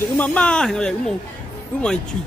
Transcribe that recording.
Wb maj maj heev, wb mus